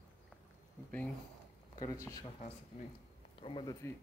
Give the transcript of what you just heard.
Bem característica raça também. Calma, Davi.